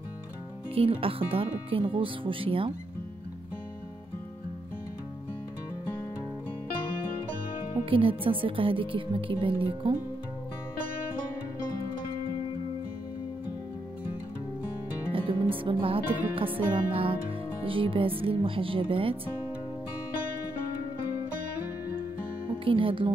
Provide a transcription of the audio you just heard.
كاين الأخضر وكاين rose fuchsia، وكاين هاد التنسيقه هذه كيف ما كيبان لكم. هادو بالنسبة للمعاطف القصيرة مع جيبات للمحجبات. وكاين هاد.